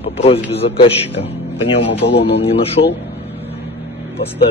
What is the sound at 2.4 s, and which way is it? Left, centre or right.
Speech, left.